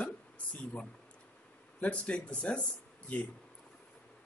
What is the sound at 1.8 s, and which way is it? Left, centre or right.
Speech, left.